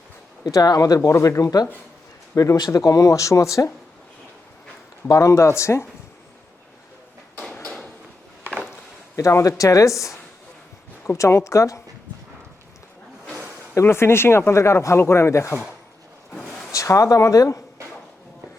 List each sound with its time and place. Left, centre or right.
0.4 s speech: left
0.9 s speech: left
1.4 s speech: left
5.1 s speech: left
9.4 s speech: left
13.7 s speech: left
16.7 s speech: left